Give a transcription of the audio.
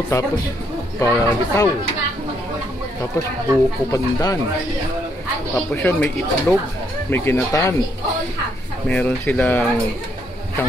Tapos palitaw. Tapos buko pandan. Tapos yan, may itlog, may ginatan. Meron silang.